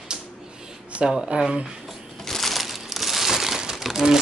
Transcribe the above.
So I'm gonna